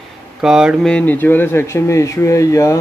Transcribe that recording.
Card में नीचे वाले सेक्शन में इशू है या।